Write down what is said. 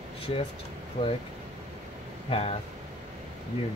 Shift, click, path, union.